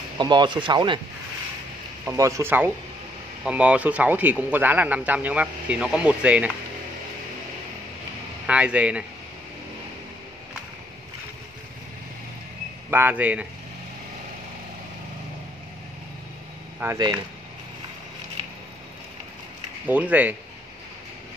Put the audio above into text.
Combo số 6 này. Combo số 6. Combo số 6 thì cũng có giá là 500 nha các bác. Thì nó có một dề này, hai dề này, ba dề này, ba dề này, 4 dề.